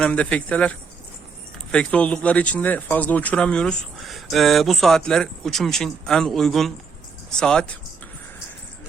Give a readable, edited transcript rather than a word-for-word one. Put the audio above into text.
Dönemde fekteler. Fekte oldukları için de fazla uçuramıyoruz. Bu saatler uçum için en uygun saat.